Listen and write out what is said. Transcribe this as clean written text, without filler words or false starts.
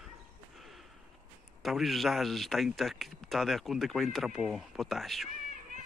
Está a abrir as asas, está a dar conta que vai entrar para o tacho.